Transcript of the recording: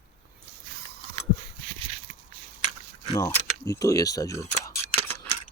No i tu jest ta dziurka.